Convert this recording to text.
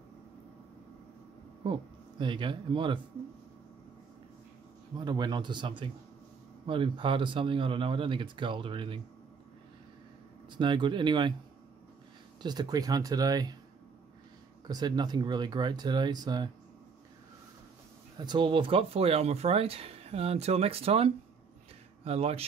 Oh, there you go. It might have went on to something. Might have been part of something. I don't know. I don't think it's gold or anything. It's no good. Anyway, just a quick hunt today. Like I said, nothing really great today, so that's all we've got for you, I'm afraid. Until next time, like,